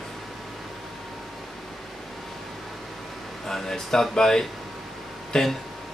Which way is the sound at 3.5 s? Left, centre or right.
Centre.